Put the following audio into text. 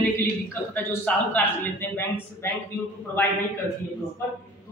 के लिए दिक्कत होता है, जो साहूकार से लेते हैं, बैंक भी उनको प्रोवाइड नहीं करती है प्रॉपर। तो।